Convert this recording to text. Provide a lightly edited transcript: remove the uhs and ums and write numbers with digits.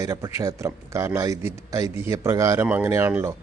ക്ഷേത്രം. കാരണം ഐതിഹ്യപ്രകാരം അങ്ങനെയാണല്ലോ.